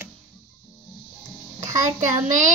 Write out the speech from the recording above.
Tatame.